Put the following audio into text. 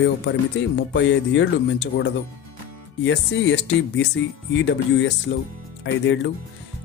పరిమితి 35 ఏళ్లు మించకూడదు. SC, ST, BC, ఈడబ్ల్యూఎస్లో 5 ఏళ్లు.